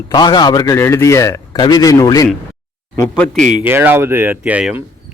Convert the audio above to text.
தாகா அவர்கள் எழுதிய கவிதை நூலின் 37வது அத்தியாயம்.